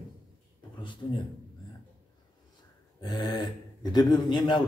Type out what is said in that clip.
Po prostu nie wiem. Nie? Gdybym nie miał